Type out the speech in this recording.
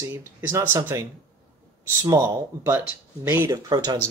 Is not something small, but made of protons.